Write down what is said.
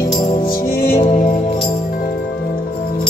處。